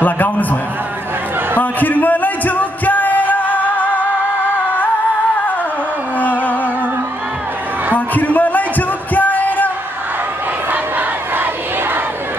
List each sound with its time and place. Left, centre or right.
0.0 s a man's voice: left
1.6 s music: left
8.1 s music: left
10.7 s battle cry: right